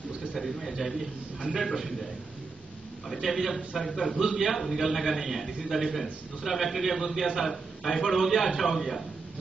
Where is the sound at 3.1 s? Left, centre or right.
Centre.